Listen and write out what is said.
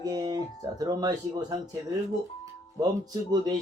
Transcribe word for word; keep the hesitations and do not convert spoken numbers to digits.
자, 들어 마시고 상체 들고 멈추고.